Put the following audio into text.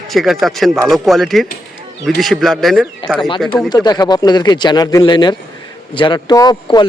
Checker চাচ্ছেন ভালো কোয়ালিটির বিদেশি ব্লাড লাইনের, তারা এই মাদি কবুতর দেখাবো আপনাদেরকে জানারদিন লাইনের, যারা টপ কোয়ালিটি।